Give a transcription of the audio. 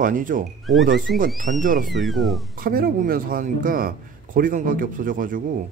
아니죠? 오, 나 순간 단 줄 알았어. 이거 카메라 보면서 하니까 거리 감각이 없어져가지고.